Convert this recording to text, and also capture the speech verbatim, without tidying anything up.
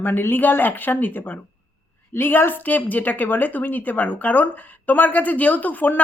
মানে legal action নিতে পারো, লিগাল স্টেপ যেটাকে বলে তুমি নিতে পারো। কারণ তোমার কাছে যেহেতু ফোন।